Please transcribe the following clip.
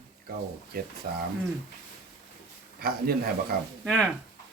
973 พระยื่นให้บ่ครับ นะ